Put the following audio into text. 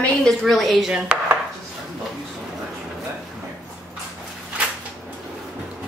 Making this really Asian. I love you so much, you know that? Come here.